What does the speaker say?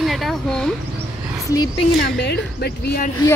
At our home, sleeping in our bed, but we are here.